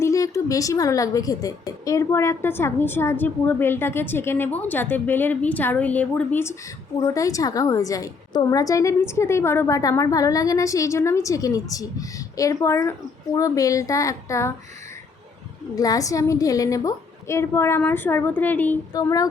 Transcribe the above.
দিলে একটু বেশি ভালো লাগবে খেতে। এরপর একটা ছাঁকনির সাহায্যে পুরো বেলটাকে ছেঁকে নেব, যাতে বেলের বীজ আর ওই লেবুর বীজ পুরোটাই ছাঁকা হয়ে যায়। তোমরা চাইলে বীজ খেতেই পারো, বাট আমার ভালো লাগে না, সেই জন্য আমি ছেঁকে নিচ্ছি। এরপর পুরো বেলটা একটা গ্লাসে আমি ঢেলে নেব। এরপর আমার শরবত রেডি। তোমরাও।